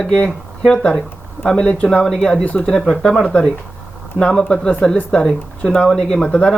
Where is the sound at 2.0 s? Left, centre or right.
Centre.